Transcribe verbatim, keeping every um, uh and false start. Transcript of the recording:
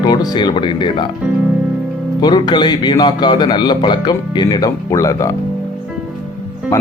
செயல்படுகின்றேனா? பொருட்களை வீணாக்காத நல்ல பழக்கம் என்னிடம் உள்ளதா?